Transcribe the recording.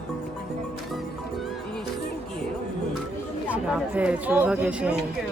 이게 신곡이에요? 지금 앞에 줄 서 계신.